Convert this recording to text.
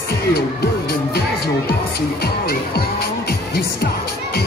Say a word when there's no bossy or at all. You stop.